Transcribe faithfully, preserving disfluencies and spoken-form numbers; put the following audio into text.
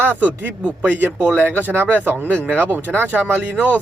ล่าสุดที่บุกไปเยือนโปแลนด์ก็ชนะไปได้ สองหนึ่ง นะครับผมชนะชามารีโน